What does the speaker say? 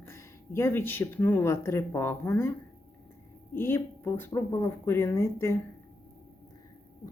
Я відщипнула три пагони і спробувала вкорінити.